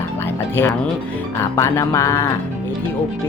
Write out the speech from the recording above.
หลากหลายประเทศทั้ง ปานามา เอธิโอเปี